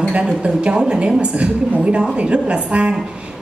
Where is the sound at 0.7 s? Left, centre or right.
Right.